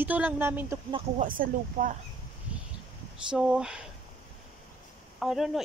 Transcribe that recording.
Dito lang namin to nakuha sa lupa. So, I don't know.